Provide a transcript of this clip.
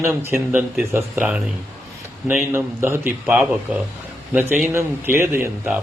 છિંદંતિ શસ્ત્રાણી નૈનમ દહતિ પાવક ન ચૈનમ ક્લેદયંતા.